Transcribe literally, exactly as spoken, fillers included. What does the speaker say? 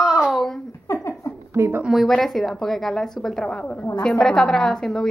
Dito, muy merecida, porque Carla es súper trabajadora. Una Siempre está semana. Haciendo.